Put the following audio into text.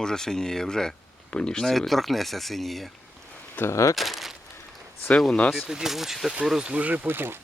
Вже синіє, вже. По ніжці Навіть видно. торкнеся, синіє. Так. Це у нас. Ти тоді лучше таку розложи, потім.